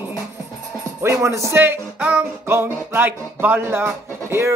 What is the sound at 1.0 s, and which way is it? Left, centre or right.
Speech, right.